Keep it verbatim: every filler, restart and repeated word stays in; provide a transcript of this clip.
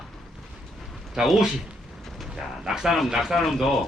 자, 오십. 자, 낙산음, 낙산음도.